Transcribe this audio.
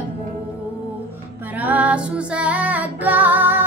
በራሱ ጸጋ።